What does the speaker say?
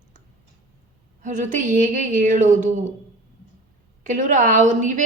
ಅವ್ರ ಜೊತೆ ಹೇಗೆ ಹೇಳೋದು? ಕೆಲವರು ನೀವೇ.